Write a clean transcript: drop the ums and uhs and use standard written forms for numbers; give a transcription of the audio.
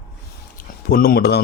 பொண்ணு மட்டும் தான்.